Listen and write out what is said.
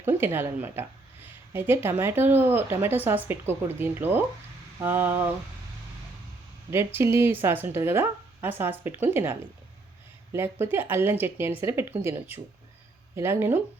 పెట్టుకుని తినాలన్నమాట. అయితే tomato sauce పెట్టుకోకూడదు దీంట్లో. Red chilli sauce ఉంటుంది కదా, ఆ సాస్ పెట్టుకుని తినాలి. లేకపోతే అల్లం చట్నీ అయినా సరే పెట్టుకుని తినొచ్చు. ఇలాగ నేను.